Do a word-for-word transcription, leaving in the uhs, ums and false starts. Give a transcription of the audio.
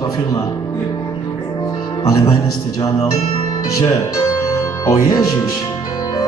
Finland. Ale majneste džanal, že o Ježiš.